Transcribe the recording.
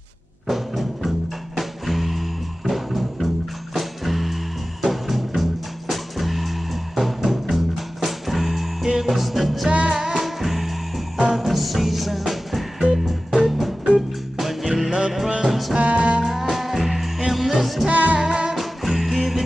It's the time of the season when your love runs high. In this time, give it.